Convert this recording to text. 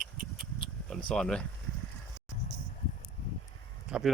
ตอนซ่อนด้วย ครับพี่